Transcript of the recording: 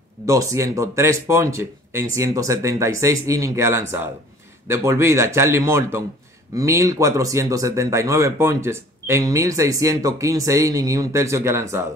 203 ponches en 176 innings que ha lanzado. De por vida, Charlie Morton, 1479 ponches en 1615 innings y un tercio que ha lanzado.